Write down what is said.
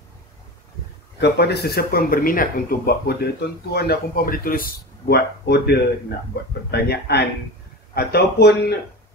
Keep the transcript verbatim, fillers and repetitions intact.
Kepada sesiapa yang berminat untuk buat order, tuan-tuan dan puan-puan boleh terus buat order, nak buat pertanyaan ataupun.